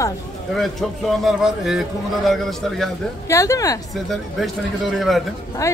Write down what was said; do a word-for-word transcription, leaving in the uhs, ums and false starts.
Evet, çok soğanlar var. E, Kumlu'da da arkadaşlar geldi. Geldi mi? İstediler, beş tane de oraya verdim. Ay.